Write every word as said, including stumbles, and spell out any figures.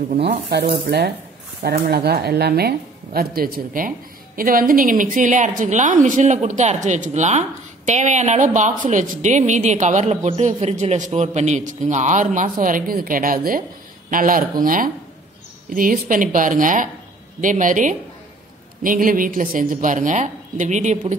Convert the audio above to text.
இருக்கணும். கருவேப்பிலை, வரமிளகாய் எல்லாமே வறுத்து வச்சுருக்கேன். இதை வந்து நீங்கள் மிக்சியிலே அரைச்சிக்கலாம், மிஷினில் கொடுத்து அரைச்சி வச்சுக்கலாம். தேவையான அளவு பாக்ஸில் வச்சுட்டு மீதியை கவரில் போட்டு ஃப்ரிட்ஜில் ஸ்டோர் பண்ணி வச்சுக்கோங்க. ஆறு மாதம் வரைக்கும் இது கெடாது, நல்லா இருக்குங்க. இது யூஸ் பண்ணி பாருங்கள். இதே மாதிரி நீங்களும் வீட்டில் செஞ்சு பாருங்கள். இந்த வீடியோ பிடிச்சி.